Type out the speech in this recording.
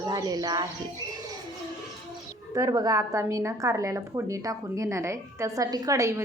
झालेलं आहे. तर बघा, आता मी ना कारल्याला फोडणी टाकून घेणार आहे. त्यासाठी कढईमध्ये.